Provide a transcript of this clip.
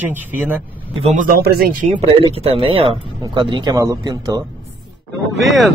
Gente fina. E vamos dar um presentinho pra ele aqui também, ó. Um quadrinho que a Malu pintou. Estão vindo!